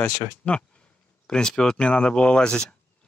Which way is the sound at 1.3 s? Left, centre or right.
Centre.